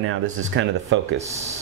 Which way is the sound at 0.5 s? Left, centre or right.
Right.